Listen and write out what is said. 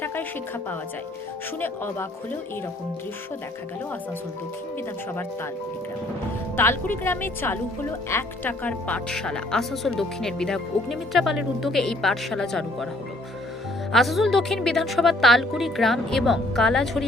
টাকায় শিক্ষা পাওয়া যায় শুনে অবাক হলেও এইরকম দৃশ্য দেখা গেল আসানসোল দক্ষিণ বিধানসভার তালকুড়ি গ্রামে। তালকুড়ি গ্রামে চালু হলো 1 টাকার পাঠশালা। আসানসোল দক্ষিণের বিধায়ক অগ্নিমিত্রা পালের উদ্যোগে এই পাঠশালা চালু করা হলো। আসানসোল দক্ষিণ বিধানসভার তালকুড়ি গ্রাম এবং কালাঝড়ি।